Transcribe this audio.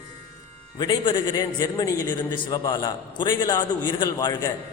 விடைபெறுகிறேன் ஜெர்மனியிலிருந்து சிவபாலா. குறைவிலாது உயிர்கள் வாழ்க.